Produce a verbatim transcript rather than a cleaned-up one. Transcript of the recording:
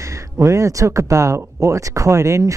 We're going to talk about what's quite interesting.